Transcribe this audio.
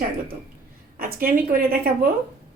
স্বাগত। আজকে আমি করে দেখাবো।